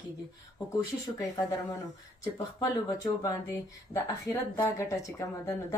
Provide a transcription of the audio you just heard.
کیږي. خو کوشش وکړئ قدرمنو چې په خپلو بچو باندې د اخرت دا ګټه چې کومه ده نو.